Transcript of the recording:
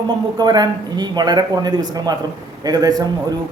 മമ്മൂക്ക വരാൻ ഇനി വളരെ കുറഞ്ഞ ദിവസങ്ങൾ മാത്രം, ഏകദേശം ഒരു